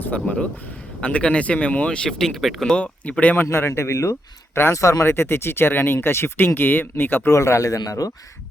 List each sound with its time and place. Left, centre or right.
0.0 s speech: left
2.0 s speech: centre
2.7 s speech: left
3.3 s speech: left
4.7 s speech: left
5.0 s speech: left
7.3 s speech: left